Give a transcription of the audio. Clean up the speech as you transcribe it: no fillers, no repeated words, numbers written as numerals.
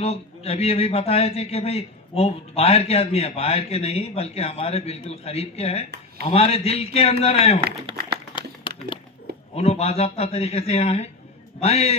लोग अभी अभी बताए थे कि भाई वो बाहर के आदमी है, बाहर के नहीं बल्कि हमारे बिल्कुल करीब के हैं, हमारे दिल के अंदर है वो। उन्होंने बाज़ाब्ता तरीके से यहाँ है। मैं।